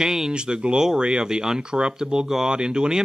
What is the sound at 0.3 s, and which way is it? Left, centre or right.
Speech, right.